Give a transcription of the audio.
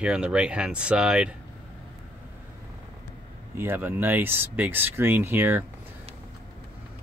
Here on the right hand side, you have a nice big screen here.